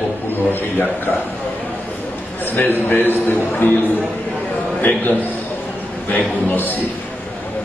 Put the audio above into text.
Puno ožiljaka. Sve zvezde u krilu, Pegas vegu nosi.